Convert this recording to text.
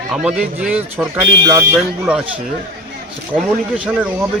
আমাদের যে সরকারি ব্লাড ব্যাঙ্কগুলো আছে, কমিউনিকেশনের অভাবে।